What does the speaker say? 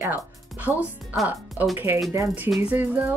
Post up, okay? Them teasers though.